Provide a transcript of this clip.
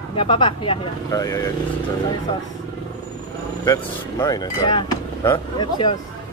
Nggak apa-apa, ya. Yeah, just Soy sauce. That's mine, I thought. Yeah. Huh? That's yours.